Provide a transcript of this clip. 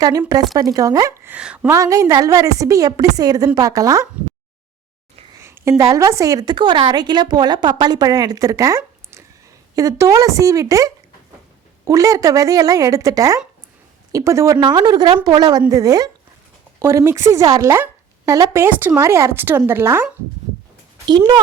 ஐக்கானையும் ப்ரெஸ் பண்ணிக்கோங்க. வாங்க இந்த அல்வா ரெசிபி எப்படி செய்கிறதுன்னு பார்க்கலாம். இந்த அல்வா செய்கிறதுக்கு ஒரு அரை கிலோ போல் பப்பாளி பழம் எடுத்திருக்கேன். இது தோலை சீவிட்டு உள்ளே இருக்க விதையெல்லாம் எடுத்துட்டேன். இப்போ இது ஒரு 400 கிராம் போல் வந்தது. ஒரு மிக்சி ஜாரில் நல்லா பேஸ்ட் மாதிரி அரைச்சிட்டு வந்துடலாம். இன்னும்.